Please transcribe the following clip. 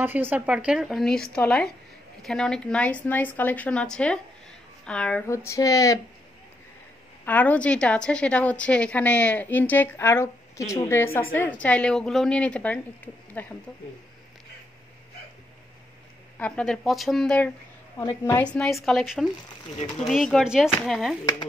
Future পার্কের নিচতলায়। এখানে অনেক nice nice collection আছে। আর হচ্ছে আরও যেটা আছে সেটা হচ্ছে এখানে ইনটেক আরও কিছু ড্রেস আছে, চাইলে ওগুলোও নিয়ে নিতে পারেন। একটু দেখান তো আপনাদের পছন্দের অনেক nice nice collection, খুবই গর্জিয়াস। হ্যাঁ হ্যাঁ।